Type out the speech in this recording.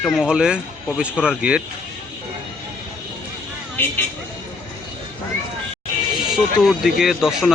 মহলে প্রবেশ করার গেট, চতুর্দিকে দর্শনার্থী।